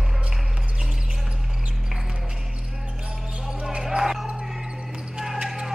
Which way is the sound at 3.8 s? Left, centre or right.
Centre.